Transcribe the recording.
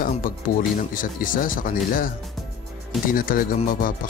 Ang pagpuri ng isa't isa sa kanila. Hindi na talaga.